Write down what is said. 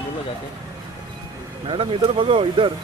बोलो जाके। मैडम इधर बघो, इधर।